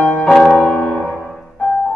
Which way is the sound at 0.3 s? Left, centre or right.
Centre.